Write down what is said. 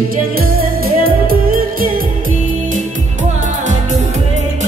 Tràn lên theo bước chân đi qua đường quê.